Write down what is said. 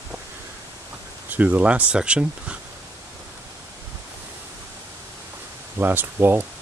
To the last section, last wall.